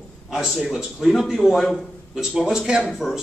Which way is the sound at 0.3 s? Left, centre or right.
Centre.